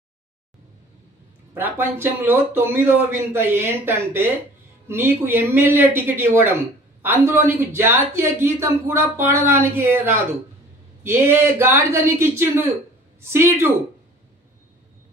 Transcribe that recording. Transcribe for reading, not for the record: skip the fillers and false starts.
ప్రపంచంలో 9వ వింత ఏంటంటే నీకు ఎమ్మెల్యే టికెట్ ఇవ్వడం, అందులో నీకు జాతీయ గీతం కూడా పాడడానికి రాదు. ఏ గాడిద నీకు ఇచ్చిండు సీటు?